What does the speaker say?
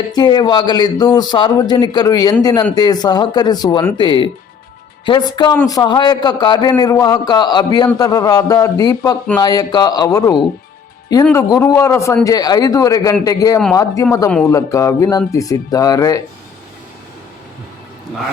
ವ್ಯತ್ಯಯವಾಗಲಿದ್ದು, ಸಾರ್ವಜನಿಕರು ಎಂದಿನಂತೆ ಸಹಕರಿಸುವಂತೆ ಹೆಸ್ಕಾಂ ಸಹಾಯಕ ಕಾರ್ಯನಿರ್ವಾಹಕ ಅಭಿಯಂತರರಾದ ದೀಪಕ್ ನಾಯಕ ಅವರು ಇಂದು ಗುರುವಾರ ಸಂಜೆ 5:30 ಗಂಟೆಗೆ ಮಾಧ್ಯಮದ ಮೂಲಕ ವಿನಂತಿಸಿದ್ದಾರೆ. ನಾಳೆ.